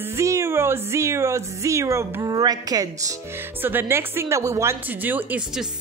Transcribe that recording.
0, 0, 0 breakage. So the next thing that we want to do is to